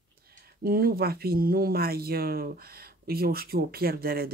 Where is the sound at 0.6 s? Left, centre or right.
Right.